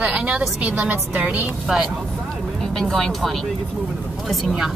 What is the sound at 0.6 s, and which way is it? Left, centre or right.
Speech, right.